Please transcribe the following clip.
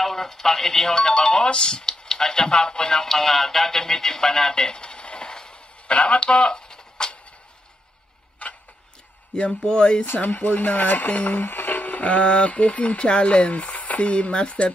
Pang-inihaw na bangos at saka po ng mga gagamitin pa natin. Salamat po! Yan po ay sample ng ating cooking challenge. Si Master.